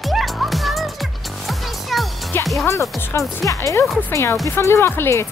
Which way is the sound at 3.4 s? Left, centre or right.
Left.